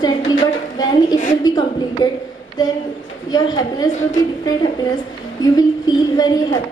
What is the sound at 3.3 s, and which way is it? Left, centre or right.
A woman's voice, centre.